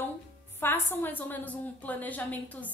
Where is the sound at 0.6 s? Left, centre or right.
Left.